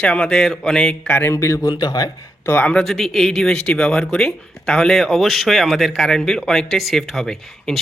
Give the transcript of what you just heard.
আমাদের অনেক current bill গুনতে হয়, তো আমরা যদি এই ডিভাইসটি ব্যবহার করি তাহলে অবশ্যই আমাদের কারেন্ট বিল অনেকটাই সেভড হবে।